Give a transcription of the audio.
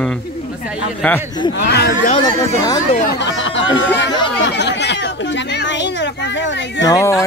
No sea ahí rebelde. Ah, el diablo aconsejando. Ya me imagino los consejos del diablo. No,